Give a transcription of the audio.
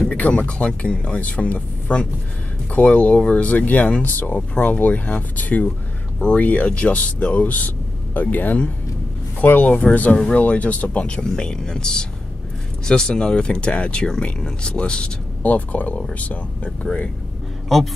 Become a clunking noise from the front coilovers again, so I'll probably have to readjust those again. Coilovers are really just a bunch of maintenance. It's just another thing to add to your maintenance list. I love coilovers though, they're great.